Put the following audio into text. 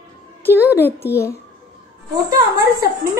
किधर रहती है? वो तो हमारे सपने में।